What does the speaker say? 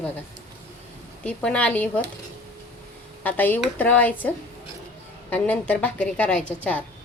बघा, ती पण आली होत. आता ही उतरवायचं आणि नंतर भाकरी करायच्या चार.